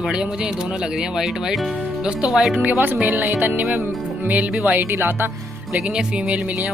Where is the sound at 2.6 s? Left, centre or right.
Right.